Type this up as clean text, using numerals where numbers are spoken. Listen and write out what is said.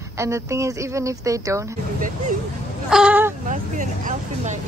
And the thing is, even if they don't Must be an elf in my